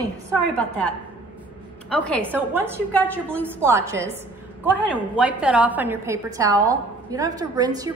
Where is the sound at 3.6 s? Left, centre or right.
Centre.